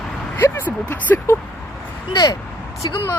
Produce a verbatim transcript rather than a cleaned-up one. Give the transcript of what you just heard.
햇빛을 못 봤어요. 근데 지금은.